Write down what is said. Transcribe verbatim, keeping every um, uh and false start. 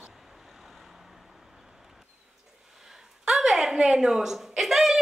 A ver, nenos, estades.